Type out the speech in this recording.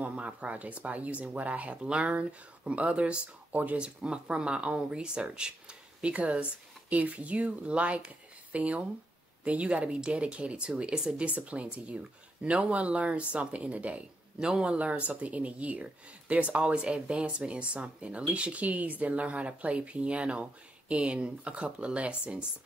On my projects by using what I have learned from others or just from my own research. Because if you like film, then you got to be dedicated to it. It's a discipline to you. No one learns something in a day. No one learns something in a year. There's always advancement in something. Alicia Keys didn't learn how to play piano in a couple of lessons.